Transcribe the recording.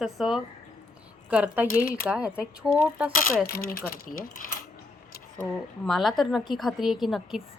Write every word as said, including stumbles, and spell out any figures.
तसं करता येईल का याचा एक छोटासा प्रयत्न मी करते आहे. सो मला तर नक्की खात्री आहे की नक्कीच.